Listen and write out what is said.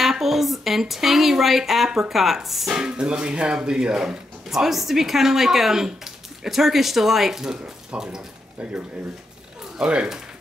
Apples and Tangy Right apricots. And let me have the It's supposed to be kind of like a Turkish delight. No, no, toffee, toffee. Thank you, Avery. Okay.